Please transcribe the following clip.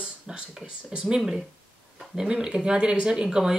No sé qué es, es mimbre. De mimbre, que encima tiene que ser incómodo.